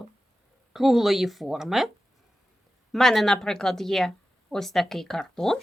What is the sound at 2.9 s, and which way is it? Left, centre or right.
A woman's voice, centre.